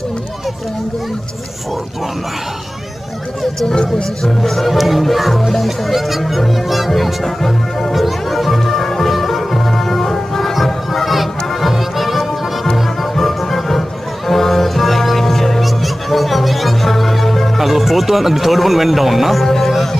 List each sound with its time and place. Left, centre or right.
3.6 s speech: centre
4.4 s speech: centre
6.9 s music: centre